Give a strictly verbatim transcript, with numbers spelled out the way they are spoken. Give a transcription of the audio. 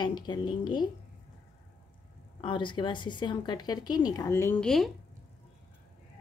कर लेंगे और उसके बाद इसे हम कट करके निकाल लेंगे।